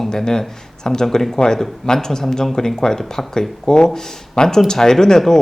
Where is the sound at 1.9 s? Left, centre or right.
Centre.